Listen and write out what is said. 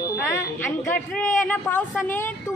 हा? आणि गटरी आहे ना पावसाने.